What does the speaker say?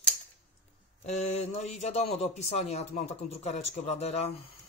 No i wiadomo, do opisania, ja tu mam taką drukareczkę Bradera.